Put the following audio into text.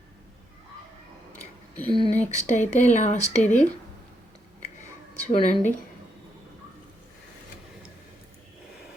Next అయితే last ఇది చూడండి.